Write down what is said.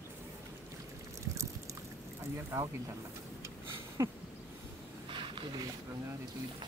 আজকে তাও কিনতাম না।